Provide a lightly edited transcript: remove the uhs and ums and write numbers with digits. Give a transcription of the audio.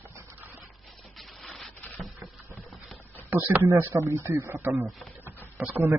Possède une instabilité fatalement, parce qu'on n'est